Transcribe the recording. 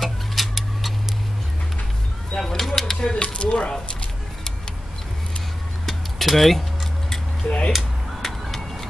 Dad, when do you want to tear this floor out? Today. Today?